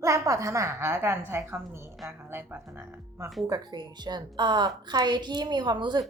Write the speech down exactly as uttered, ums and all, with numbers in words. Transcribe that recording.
แรงปรารถนาแล้วกันใช้คำนี้นะคะ แรงปรารถนามาคู่กับ creation เอ่อใครที่มีความรู้สึก